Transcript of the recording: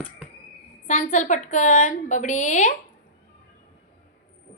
सांग चल पटकन बबडी.